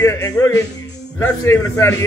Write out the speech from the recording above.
En gelukkig straks even een.